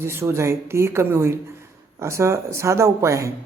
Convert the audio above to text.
जी सूज आहे तीही कमी होईल. असा साधा उपाय आहे.